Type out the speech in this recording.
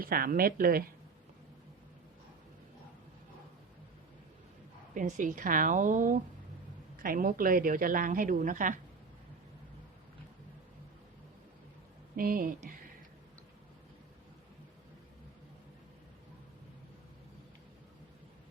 3 เม็ดเลย เป็นสีขาว ไข่มุกเลยเดี๋ยวจะล้างให้ดูนะคะ นี่